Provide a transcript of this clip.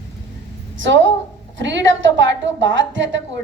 So ఫ్రీడమ్తో పాటు బాధ్యత కూడా.